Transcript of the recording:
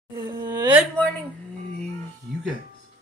Good morning. Hey, you guys.